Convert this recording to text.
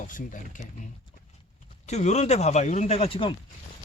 없습니다. 이렇게. 지금 요런 데 봐봐. 요런 데가 지금.